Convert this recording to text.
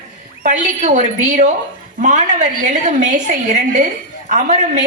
பள்ளிக்கு ஒரு பீரோ, மாணவர் எழுதும் மேசை 2, அமரும்.